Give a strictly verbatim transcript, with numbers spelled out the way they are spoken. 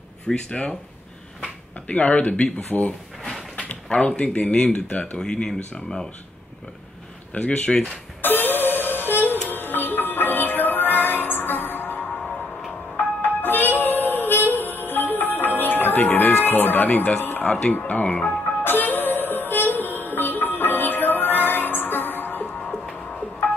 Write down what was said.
Freestyle. I think I heard the beat before. I don't think they named it that though. He named it something else. But let's get straight. I think it is called. I think that's. I think I don't know.